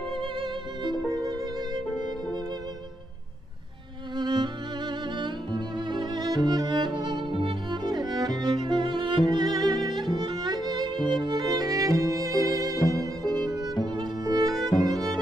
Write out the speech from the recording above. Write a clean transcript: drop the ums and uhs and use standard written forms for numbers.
(no speech)